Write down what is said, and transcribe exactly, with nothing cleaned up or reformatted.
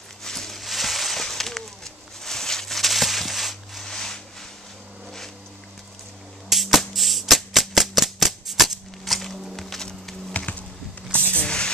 Okay.